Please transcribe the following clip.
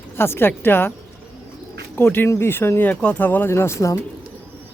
আজকে একটা কঠিন বিষয় নিয়ে কথা বলার জন্য আসলাম।